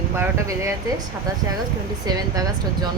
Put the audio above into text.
12টা বেজে গেছে, 27শে August, 27 August ওর জন্ম।